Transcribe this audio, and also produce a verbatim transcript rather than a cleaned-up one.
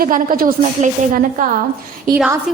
గనక చూసినట్లయితే గనక ఈ రాశి.